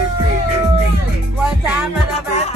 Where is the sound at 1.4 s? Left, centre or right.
Centre.